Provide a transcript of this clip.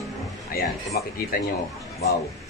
Ayan, kung makikita nyo, wow.